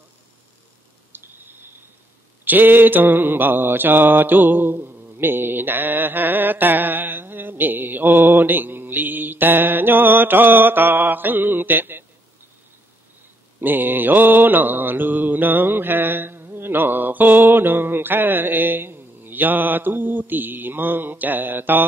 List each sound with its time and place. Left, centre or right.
1.1 s a sound: right
2.4 s mantra: right
13.6 s mantra: right